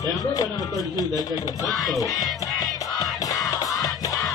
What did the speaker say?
Down there by number 32, that's Jacob Bexpo.